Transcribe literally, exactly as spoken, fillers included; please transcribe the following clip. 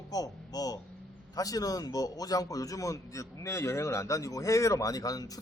뭐 다시는 뭐 오지 않고 요즘은 이제 국내 여행을 안 다니고 해외로 많이 가는 추.